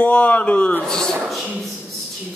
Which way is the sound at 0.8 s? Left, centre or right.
Centre.